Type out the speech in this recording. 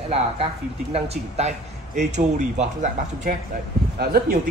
Là các phím tính năng chỉnh tay, echo, reverb, dạng bass trung treble. Đấy. Rất nhiều tính.